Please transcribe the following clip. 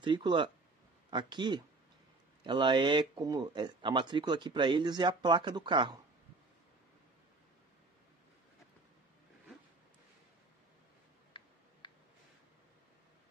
Matrícula aqui, ela é como a matrícula aqui para eles é a placa do carro.